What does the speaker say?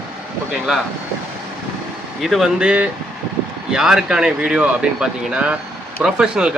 ஓகேங்களா? இது வந்து யாருக்கான வீடியோ அப்படின்னு பார்த்தீங்கன்னா, ப்ரொஃபஷனல்.